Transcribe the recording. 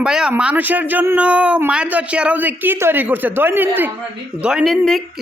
ভাইয়া, মানুষের জন্য মায়ের দোয়া চেয়ার হাউসে কি তৈরি করছে দৈনন্দিন?